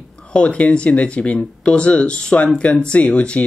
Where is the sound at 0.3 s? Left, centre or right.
Left.